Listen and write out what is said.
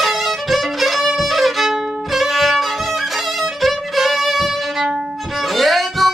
Я йду.